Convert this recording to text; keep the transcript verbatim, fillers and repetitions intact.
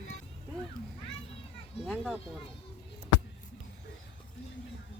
தேங்காய் போடுறோம்.